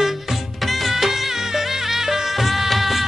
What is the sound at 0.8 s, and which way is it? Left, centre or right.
Music, centre.